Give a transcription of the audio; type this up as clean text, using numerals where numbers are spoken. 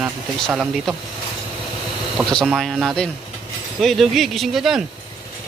Natin ito isa lang dito. Pagsasamahin na natin. Uy, Dugi, gising ka dyan.